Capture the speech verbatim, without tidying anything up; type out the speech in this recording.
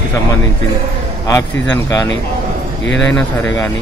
సంబంధించింది ఆక్సిజన్ కానీ ఏదైనా సరే కానీ.